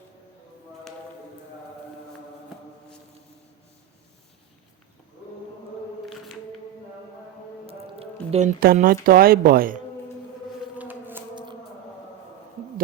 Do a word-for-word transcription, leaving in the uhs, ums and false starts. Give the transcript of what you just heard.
দন্তান্ন তয় বয়।